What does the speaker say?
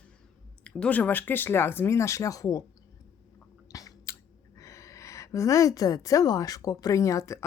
Дуже важкий шлях, зміна шляху. Ви знаєте, це важко прийняти.